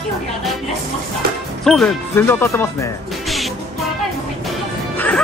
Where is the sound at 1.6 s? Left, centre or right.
Centre.